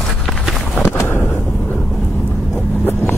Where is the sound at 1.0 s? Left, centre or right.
Left.